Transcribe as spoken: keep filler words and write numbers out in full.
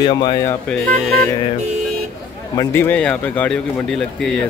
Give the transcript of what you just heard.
हम आए यहाँ पे ये मंडी में, यहाँ पे गाड़ियों की मंडी लगती है। ये।